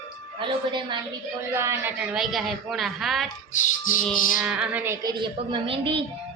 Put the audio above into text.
હાલો બધા માંડવી ફોલવા. નાટણ વાગ્યા હે 6:45 ને આહાને કરીએ પગમાં મહેંદી.